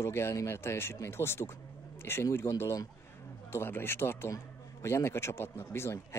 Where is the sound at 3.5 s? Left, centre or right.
Left.